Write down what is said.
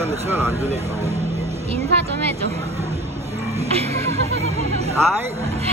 근데 시간 안 주니까. 인사 좀 해줘. 아이.